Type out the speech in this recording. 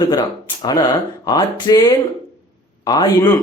இருக்கிறான். ஆனா ஆற்றேன் ஆயினும்.